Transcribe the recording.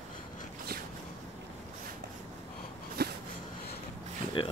Yeah.